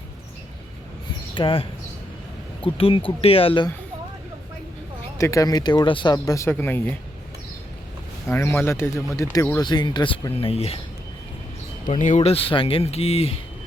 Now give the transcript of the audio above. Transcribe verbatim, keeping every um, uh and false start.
काय कुठून कुठे आलं ते काय मी तेवढासा अभ्यासक नाही आहे आणि मला त्याच्यामध्ये तेवढंसं इंटरेस्ट पण नाही आहे. पण एवढंच सांगेन की.